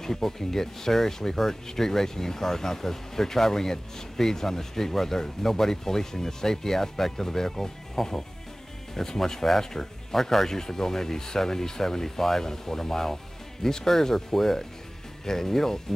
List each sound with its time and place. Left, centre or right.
0.0 s speech: centre